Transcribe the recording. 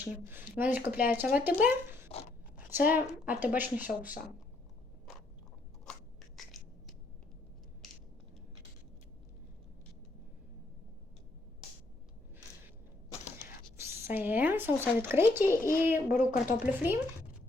Вони скупляються в АТБ. Це АТБшні соуса. Все, соуса відкриті і беру картоплю фрі.